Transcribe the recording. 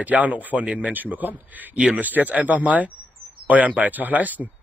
Jahren auch von den Menschen bekommt. Ihr müsst jetzt einfach mal euren Beitrag leisten.